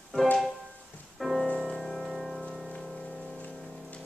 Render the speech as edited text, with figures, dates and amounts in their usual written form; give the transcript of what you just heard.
(no speech)